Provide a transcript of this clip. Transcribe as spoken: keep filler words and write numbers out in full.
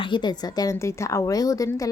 आहे त्याचा. त्यानंतर इथं आवळे होते ना, त्याला.